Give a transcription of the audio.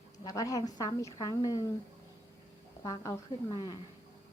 แล้วก็แทงซ้ำอีกครั้งหนึ่ง ควักเอาขึ้นมา